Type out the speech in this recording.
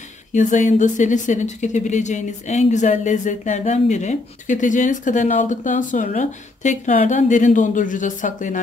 Yaz ayında serin serin tüketebileceğiniz en güzel lezzetlerden biri. Tüketeceğiniz kadarını aldıktan sonra tekrardan derin dondurucuda saklayın.